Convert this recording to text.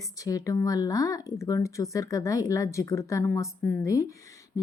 చేయటం వల్ల ఇదిగోండి చూసారు కదా, ఇలా జిగురుతనం వస్తుంది.